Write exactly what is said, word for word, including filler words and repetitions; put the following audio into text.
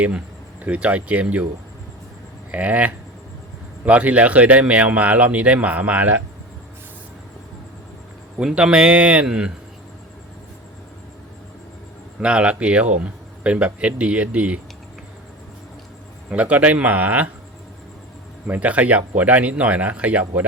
ม ถือจอยเกมอยู่ แหม รอบที่แล้วเคยได้แมวมารอบนี้ได้หมามาแล้ว อุลตร้าแมน น่ารักดีครับผม เป็นแบบ SD SD แล้วก็ได้หมา เหมือนจะขยับหัวได้นิดหน่อยนะ ขยับหัว